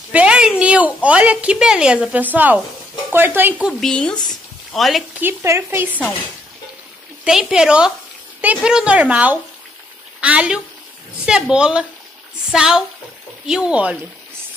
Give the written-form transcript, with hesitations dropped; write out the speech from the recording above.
Pernil, olha que beleza, pessoal. Cortou em cubinhos, olha que perfeição. Temperou, tempero normal, alho, cebola, sal e o óleo.